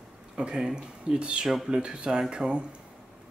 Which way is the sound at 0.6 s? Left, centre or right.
Centre.